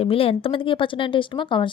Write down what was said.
మీలో ఎంతమందికి ఈ పచ్చడి అంటే ఇష్టమో కామెంట్స్.